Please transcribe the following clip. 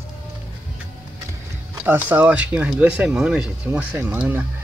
Passar, eu acho que umas 2 semanas, gente. Uma semana.